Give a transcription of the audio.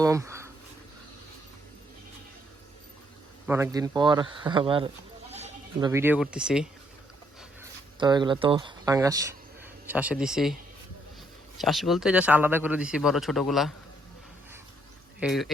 অনেকদিন পর আবার আমরা ভিডিও করতেছি। তো এগুলো তো পাঙ্গাস চাষে দিছি, চাষ বলতে জাস্ট আলাদা করে দিছি বড় ছোটগুলা।